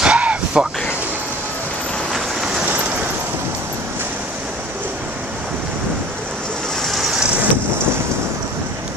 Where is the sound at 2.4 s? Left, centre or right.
Centre.